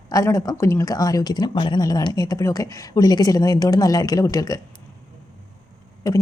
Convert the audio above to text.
അതിനോടൊപ്പം കുഞ്ഞുങ്ങൾക്ക് ആരോഗ്യത്തിനും വളരെ നല്ലതാണ്. ഏത്തപ്പഴമൊക്കെ ഉള്ളിലേക്ക് ചെല്ലുന്നത് എന്തുകൊണ്ടും നല്ലതായിരിക്കുമല്ലോ കുട്ടികൾക്ക്. ഇപ്പം.